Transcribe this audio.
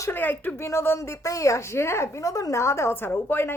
আসলে একটু বিনোদন দিতেই আসি, হ্যাঁ, বিনোদন না দেওয়া ছাড়া উপায় নাই।